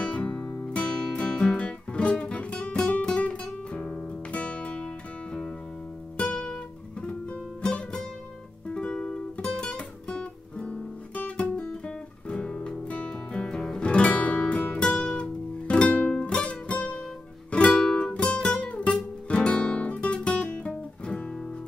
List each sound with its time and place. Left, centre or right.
0.0 s music: left
6.1 s music: centre
10.7 s guitar: left
12.3 s music: centre
17.6 s music: centre
17.9 s guitar: left